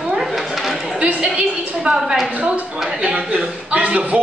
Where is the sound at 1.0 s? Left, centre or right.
Right.